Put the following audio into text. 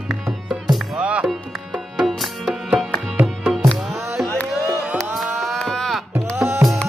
वाह। वाह।